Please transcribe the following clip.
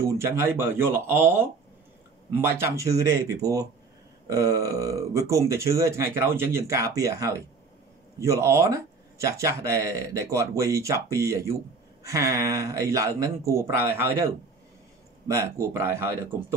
អញ្ចឹងហើយបើយល់ល្អមិនបាច់ចាំឈឺទេ ពីព្រោះវាគង់តែឈឺហើយថ្ងៃក្រោយ អញ្ចឹងយើងការពារឲ្យហើយយល់ល្អណា។ ចាស់ចាស់ដែលគាត់វ័យចាប់ពីអាយុ50អីឡើងហ្នឹង គួរប្រើឲ្យហើយទៅ បាទ គួរប្រើឲ្យហើយទៅ កុំទុក។